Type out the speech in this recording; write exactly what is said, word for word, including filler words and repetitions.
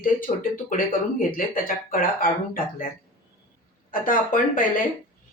ते छोटे तुकडे करून घेतले, त्याच्या कडा काढून टाकल्यात. आता आपण पहिले.